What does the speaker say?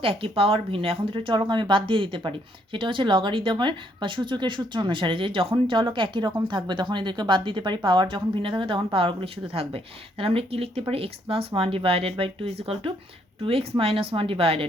একই, পাওয়ার ভিন্ন। এখন দুটো চলক আমি বাদ দিয়ে দিতে পারি। সেটা হচ্ছে লগারিদমের বা সূচকের সূত্র অনুসারে, যে যখন চলক একই রকম থাকবে তখন এদেরকে বাদ দিতে পারি, পাওয়ার যখন ভিন্ন থাকবে তখন পাওয়ারগুলি শুধু থাকবে। তাহলে আমরা কী লিখতে পারি? X plus one divided by two is equal to two x minus one divided.